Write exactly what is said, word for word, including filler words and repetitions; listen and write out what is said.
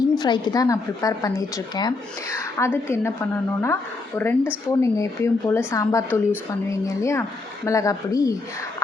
மீன் ஃப்ரைக்கு தான் நான் ப்ரிப்பேர் பண்ணிகிட்ருக்கேன். அதுக்கு என்ன பண்ணணுன்னா, ஒரு ரெண்டு ஸ்பூன் நீங்கள் எப்பயும் போல் சாம்பார் தூள் யூஸ் பண்ணுவீங்க இல்லையா, மிளகாய் பொடி.